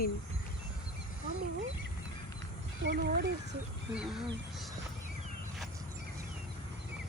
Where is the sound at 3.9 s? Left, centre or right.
Centre.